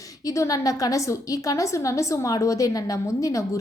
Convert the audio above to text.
ಇದು ನನ್ನ ಕನಸು. ಈ ಕನಸು ನನಸು ಮಾಡುವುದೇ ನನ್ನ ಮುಂದಿನ ಗುರಿ.